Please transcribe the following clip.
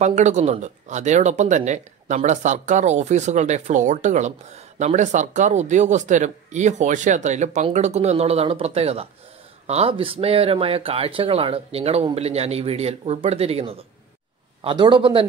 പങ്കെടുക്കുന്നുണ്ട്. അതോടൊപ്പം തന്നെ നമ്മുടെ സർക്കാർ ഓഫീസുകളുടെ ഫ്ലോട്ടുകളും നമ്മുടെ സർക്കാർ ഉദ്യോഗസ്ഥരും ഈ ഘോഷയാത്രയിൽ പങ്കെടുക്കുന്നു എന്നുള്ളതാണ് പ്രത്യേകത. ആ വിസ്മയകരമായ കാഴ്ചകളാണ് നിങ്ങളുടെ മുമ്പിൽ ഞാൻ ഈ വീഡിയോയിൽ ഉൾപ്പെടുത്തിയിരിക്കുന്നത്. അതോടൊപ്പം തന്നെ.